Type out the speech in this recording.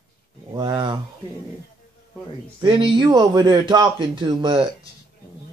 Wow. Penny, where are you, Penny, you over there talking too much.